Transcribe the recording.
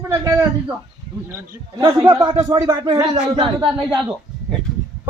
દસ રૂપિયા પાટો સોડી વાટમાં હેડી જાય. પૈસા તો તાર લઈ જાજો.